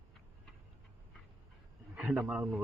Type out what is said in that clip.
ఎందుకంటే మనకు.